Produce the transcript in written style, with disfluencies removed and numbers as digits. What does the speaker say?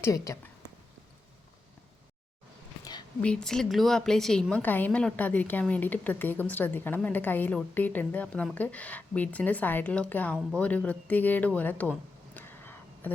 വയ്ക്കാം. ബീഡ്സിൽ glue apply ചെയ്യുമ്പം കൈമേൽ ഒട്ടാതിരിക്കാൻ വേണ്ടിയിട്ട് പ്രത്യേകം ശ്രദ്ധിക്കണം. എന്റെ കയ്യിൽ ഒട്ടിയിട്ടുണ്ട്. അപ്പോൾ നമുക്ക് ബീഡ്സിന്റെ സൈഡിലൊക്കെ ആകുമ്പോൾ ഒരു വൃത്തികേട് പോലെ തോന്നും. അത്.